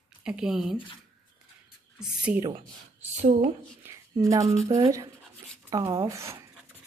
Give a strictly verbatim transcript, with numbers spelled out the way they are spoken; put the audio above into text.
Again zero. So number of.